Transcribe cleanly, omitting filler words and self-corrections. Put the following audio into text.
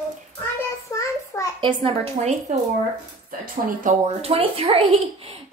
Is number 23.